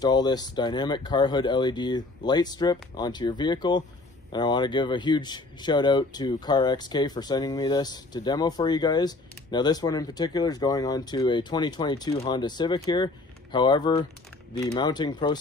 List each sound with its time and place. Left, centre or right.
0.0 s speech: centre